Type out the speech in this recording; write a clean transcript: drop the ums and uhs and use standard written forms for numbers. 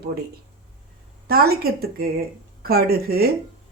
பொடி. தாளிக்கிறதுக்கு கடுகு,